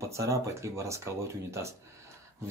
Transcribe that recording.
Поцарапать либо расколоть унитаз.